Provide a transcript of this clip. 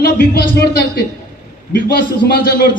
Big boss ನೋಡ್ತಾ ಇರ್ತೀನಿ. Big boss ಸುಮಾರು ಜನ ನೋಡ್ತಾರೆ.